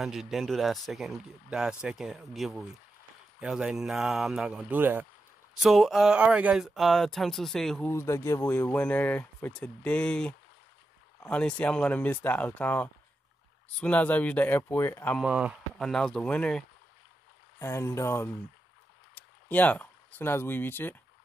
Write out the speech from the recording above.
Then do that second giveaway. And I was like, nah, I'm not gonna do that. So, all right, guys, time to say who's the giveaway winner for today. Honestly, I'm gonna miss that account. Soon as I reach the airport, I'm gonna announce the winner. And yeah, soon as we reach it.